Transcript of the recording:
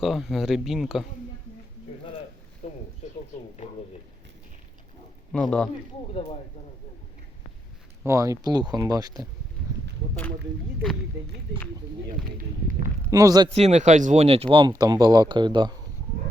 Гребінка. Треба тому, Шеховцову предложити. Ну да. Ну, і плуг давай зараз. О, і плуг, он, бачите. Бо там один їде, їде, їде, їде, Ніяк не доїде. Ну, за ціни хай дзвонять вам, там балакають, да.